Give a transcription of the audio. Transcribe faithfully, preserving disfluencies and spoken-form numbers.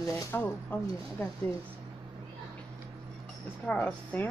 That. Oh, oh yeah, I got this. It's called Sand.